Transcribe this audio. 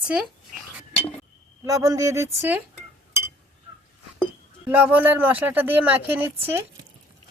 লবণ দিয়ে দিচ্ছি। লবণ আর মশলাটা দিয়ে মাখিয়ে নিচ্ছি।